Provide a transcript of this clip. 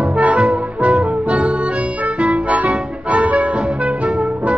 (no speech)